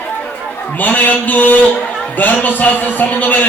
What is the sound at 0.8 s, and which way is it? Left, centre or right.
A man's voice, left.